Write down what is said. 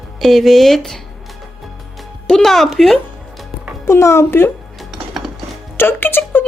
Evet. Bu ne yapıyor? Bu ne yapıyor? Çok küçük.